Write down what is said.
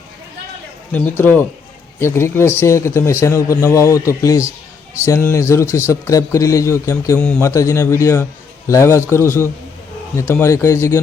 ને મિત્રો, એક રિક્વેસ્ટ છે કે તમે ચેનલ પર નવા હો તો પ્લીઝ ચેનલને જરૂરથી સબસ્ક્રાઈબ કરી લેજો, કેમ કે હું માતાજીના વીડિયો લાઈવ જ કરું છું. ને તમારી કઈ જગ્યા.